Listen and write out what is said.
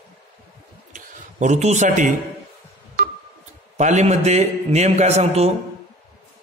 ऋतूसाठी पालीमध्ये नियम काय सांगतो?